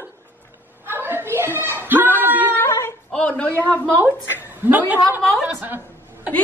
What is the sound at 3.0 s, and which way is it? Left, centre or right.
Speech, centre.